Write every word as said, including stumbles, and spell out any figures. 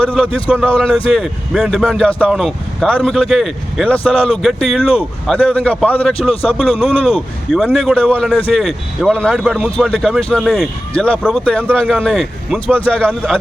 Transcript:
పరిధిలో తీసుకొని రావాలనేసి మేము డిమాండ్ చేస్తా ఉన్నాం. కార్మికులకి ఇళ్ల స్థలాలు, గట్టి ఇళ్ళు, అదేవిధంగా పాదరక్షలు, సబ్బులు, నూనెలు ఇవన్నీ కూడా ఇవ్వాలనేసి ఇవాళ నాయుడుపేట మున్సిపాలిటీ కమిషనర్ని, జిల్లా ప్రభుత్వ యంత్రాంగాన్ని, మున్సిపల్ శాఖ.